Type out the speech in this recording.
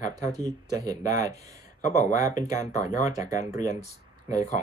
ครับ เท่าที่จะเห็นได้ เขาบอกว่าเป็นการต่อยอดจากการเรียนในของ